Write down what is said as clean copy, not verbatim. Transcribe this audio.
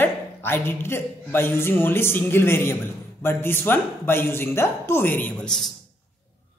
I did it by using only single variable, but this one by using the two variables.